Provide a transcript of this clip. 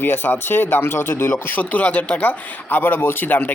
আছে। দাম হচ্ছে 2,70,000 টাকা। আবারও বলছি, দামটা।